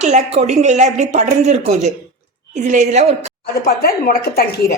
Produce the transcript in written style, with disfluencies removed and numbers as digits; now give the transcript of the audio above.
இல்லை கொடிங்கள்லாம் எப்படி படர்ந்துருக்கும். இது இதில் ஒரு அது பார்த்தா இது முடக்கத்தான் கீரை.